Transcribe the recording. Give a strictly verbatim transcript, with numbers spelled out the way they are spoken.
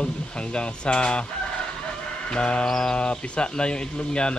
Hanggang sa napisa na yung itlog niya.